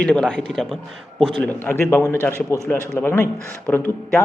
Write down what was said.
Level आहे तिथे आपण पोहोचलेलो आहोत. अगदीच 52,400 पोहोचलो अशातला भाग नाही, परंतु त्या.